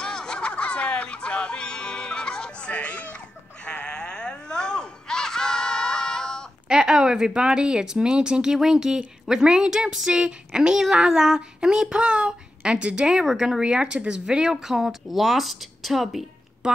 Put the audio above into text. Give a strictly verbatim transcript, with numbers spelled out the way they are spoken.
Teletubbies, say hello. Uh-oh, everybody, it's me, Tinky Winky, with me, Dipsy, and me, Lala, and me, Po. And today we're gonna react to this video called Lost Tubby.